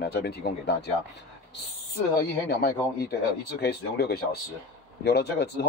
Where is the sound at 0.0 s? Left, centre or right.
Left.